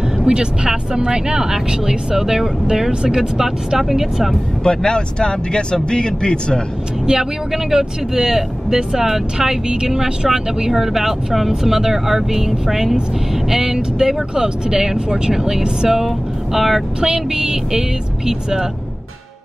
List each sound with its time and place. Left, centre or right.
0.2 s speech: right
3.2 s speech: centre
4.6 s speech: centre
7.1 s speech: centre
17.1 s speech: centre